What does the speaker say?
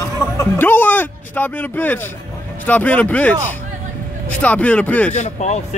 Do it! Stop being a bitch. Stop being a bitch. Stop being a bitch.